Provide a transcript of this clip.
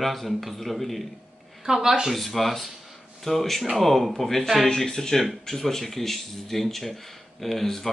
Razem pozdrowili Kogoś. Kogoś z was, to śmiało powiedzcie, Tak. jeśli chcecie przysłać jakieś zdjęcie z